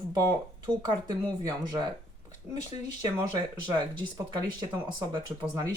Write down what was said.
Bo tu karty mówią, że myśleliście może, że gdzieś spotkaliście tą osobę, czy poznaliście.